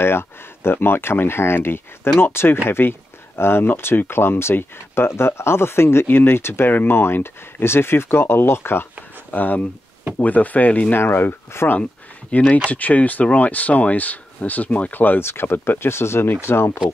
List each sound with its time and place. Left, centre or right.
0.0 s speech: left
9.3 s speech: left
11.0 s speech: left
12.3 s speech: left